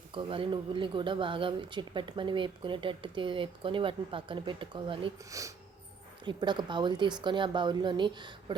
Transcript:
వేపుకోవాలి. నువ్వుల్ని కూడా బాగా చిటపటమని వేపుకునేటట్టు వేపుకొని వాటిని పక్కన పెట్టుకోవాలి. ఇప్పుడు ఒక బౌల్ తీసుకొని ఆ బౌల్లోని.